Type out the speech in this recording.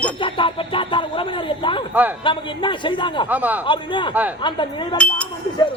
பெற்றாத்தார் பெற்றாத்தார் உறவினர் எல்லாம் நமக்கு என்ன செய்தாங்க அப்படின்னு அந்த நினைவெல்லாம் வந்து சேரும்.